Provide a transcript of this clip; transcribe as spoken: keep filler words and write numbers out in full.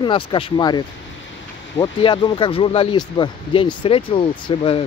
Нас кошмарит. Вот я думаю, как журналист бы день встретился бы.